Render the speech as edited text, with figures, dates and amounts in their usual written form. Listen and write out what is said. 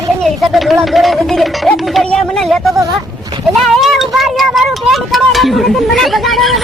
એની હિસાબે દોડા દોડે વધી ગઈ. એ તુજરિયા મને લેતો તો થા. એટલે એ ઉભા રહ્યો, મારું પેટ કડે મને બગાડો.